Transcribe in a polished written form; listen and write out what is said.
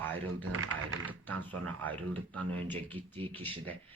Ayrıldıktan sonra, ayrıldıktan önce gittiği kişi de.